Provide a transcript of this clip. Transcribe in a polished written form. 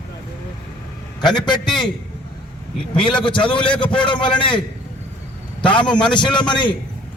కనిపెట్టి వీళ్లకు చదువు లేకపోవడం వలనే తాము మనుషులమని.